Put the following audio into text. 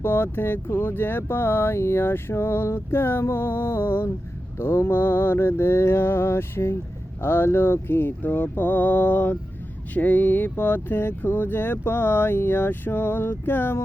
পথে খুঁজে পাই আসল কেমন। তোমার দেয়া সেই আলোকিত পথ, সেই পথে খুঁজে পাই আসল কেমন।